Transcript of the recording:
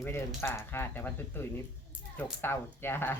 ไม่เดินป่าค่ะ แต่ว่าตุ้ยๆ นี่จกเต่าจ้า